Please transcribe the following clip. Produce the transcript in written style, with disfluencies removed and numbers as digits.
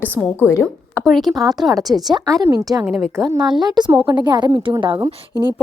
Smoke വരും. അപ്പോഴേക്കും പാത്രം അടച്ച് വെച്ച് അര മിനിറ്റ് അങ്ങനെ വെക്കുക. നല്ലതായിട്ട് സ്മോക്ക് ഉണ്ടെങ്കിൽ അര മിനിറ്റ് കൊണ്ടാകും. ഇനിയിപ്പോൾ.